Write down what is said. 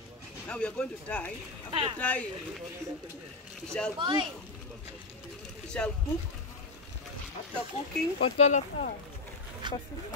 Now we are going to tie. After tying, we shall cook. We shall cook. After cooking,